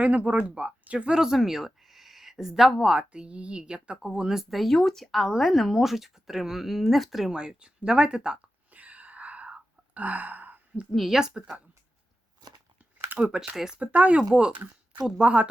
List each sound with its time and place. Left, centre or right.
0.0 s speech: right; by 3.0 s centre
3.0 s speech: right
4.5 s speech: centre
7.3 s speech: centre
8.7 s whispering: right
10.9 s speech: centre
13.1 s speech: centre
13.7 s speech: right